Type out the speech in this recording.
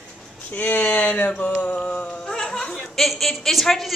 Cannibal. It's hard to